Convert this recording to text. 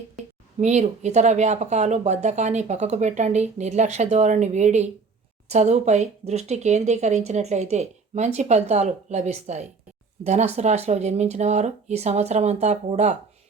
మీరు ఇతర వ్యాపకాలు, బద్ధకాన్ని పక్కకు పెట్టండి. నిర్లక్ష్య ధోరణి వీడి చదువుపై దృష్టి కేంద్రీకరించినట్లయితే మంచి ఫలితాలు లభిస్తాయి. ధనస్సు రాశిలో జన్మించిన వారు ఈ సంవత్సరం అంతా కూడా.